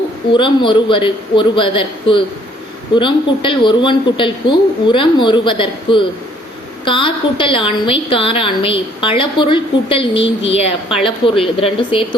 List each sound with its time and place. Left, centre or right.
0.3 s a woman's voice: centre